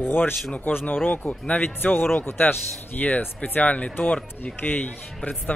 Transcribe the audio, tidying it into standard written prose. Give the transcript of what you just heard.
Угорщину кожного року. Навіть цього року теж є спеціальний торт, який представляє.